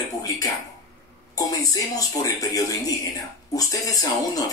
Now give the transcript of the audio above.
Republicano. Comencemos por el periodo indígena. Ustedes aún no